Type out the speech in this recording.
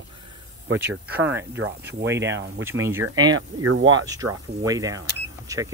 But your current drops way down, which means your watts drop way down. Check